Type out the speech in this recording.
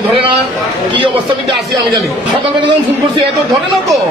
ধরে না, কি অবস্থা মধ্যে আছি আমি জানি। সকালবেলা যখন ফোন করছি এত ধরে না তো।